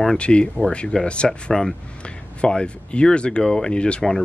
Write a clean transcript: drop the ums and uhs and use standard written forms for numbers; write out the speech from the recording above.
Warranty, or if you've got a set from 5 years ago and you just want to